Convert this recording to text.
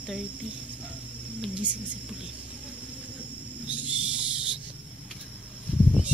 30. Nagising si Pauline.